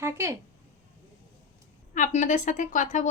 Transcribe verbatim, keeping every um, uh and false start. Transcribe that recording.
থাকে? আপনাদের সাথে কথা।